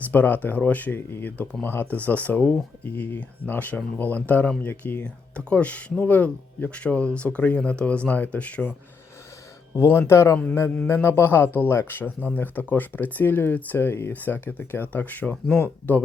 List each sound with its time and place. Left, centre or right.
0.1 s speech: left
9.7 s a man's voice: left